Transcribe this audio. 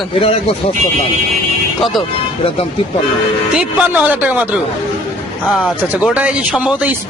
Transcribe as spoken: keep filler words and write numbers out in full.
এটার একবার সস্তার দাম। কত? এটার দাম তিপ্পান্ন। তিপ্পান্ন হাজার টাকা মাত্র। আচ্ছা আচ্ছা, গরুটা এই সম্ভবত।